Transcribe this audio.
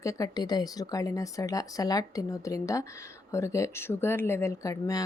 ಕಟ್ಟಿದ ಹೆಸರು ಕಾಳಿನ ಸಲಾಡ್ ತಿನ್ನೋದ್ರಿಂದ ಅವ್ರಿಗೆ ಶುಗರ್ ಲೆವೆಲ್ ಕಡಿಮೆ.